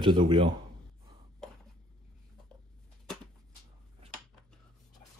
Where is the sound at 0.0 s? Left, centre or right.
Centre.